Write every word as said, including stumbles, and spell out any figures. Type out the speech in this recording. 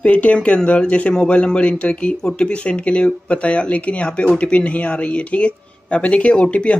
Paytm के अंदर जैसे mobile number inter की, O T P send के लिए बताया, लेकिन यहाँ पे O T P नहीं आ रही है, ठीक है। यहाँ पे देखिए O T P.